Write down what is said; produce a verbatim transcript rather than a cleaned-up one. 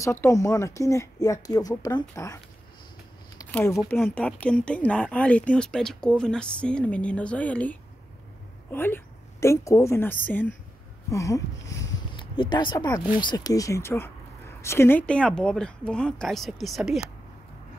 Só tomando aqui, né? E aqui eu vou plantar. Ó, eu vou plantar porque não tem nada. Ah, ali tem os pés de couve nascendo, meninas. Olha ali. Olha, tem couve nascendo. Uhum. E tá essa bagunça aqui, gente, ó. Acho que nem tem abóbora. Vou arrancar isso aqui, sabia?